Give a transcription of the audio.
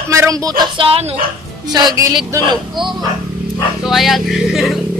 Mayroong butas sa ano, sa gilid dun, oh. Oo. So, ayan.